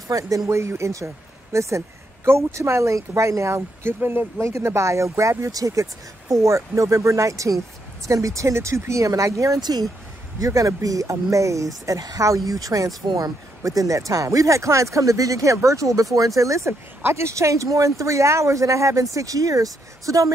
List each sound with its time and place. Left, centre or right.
0.1 s speech: right
0.5 s speech: right
4.4 s speech: right
9.6 s speech: right
10.4 s speech: right